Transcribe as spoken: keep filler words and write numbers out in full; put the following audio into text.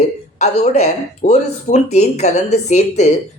அதோட ஒரு ஸ்பூன் தேன் கலந்து சேர்த்து.